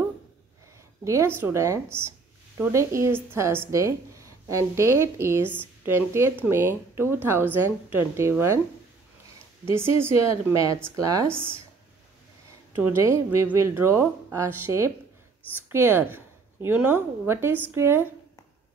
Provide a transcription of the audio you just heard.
Dear students, today is Thursday and date is 20th May 2021. This is your maths class. Today we will draw a shape square. You know what is square?